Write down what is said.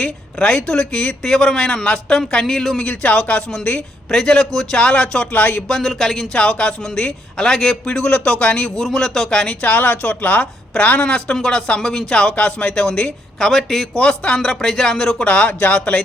రైతులకి తీవ్రమైన నష్టం, కన్నీళ్లు మిగిల్చే అవకాశం ఉంది. ప్రజలకు చాలా చోట్ల ఇబ్బందులు కలిగించే అవకాశం ఉంది. అలాగే పిడుగులతో కానీ ఉరుములతో కానీ చాలా చోట్ల ప్రాణ నష్టం కూడా సంభవించే అవకాశం అయితే ఉంది. కాబట్టి కోస్తాంధ్ర ప్రజలందరూ కూడా జాగ్రత్తలు.